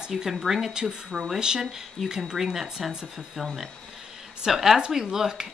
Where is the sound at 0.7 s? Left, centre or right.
Centre.